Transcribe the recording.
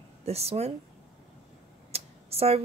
This one. So I